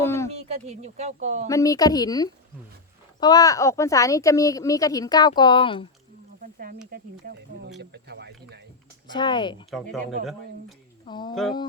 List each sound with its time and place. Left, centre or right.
0.0 s a sound: centre
0.3 s speech: right
1.5 s speech: centre
6.4 s speech: right
9.0 s speech: centre
11.0 s speech: centre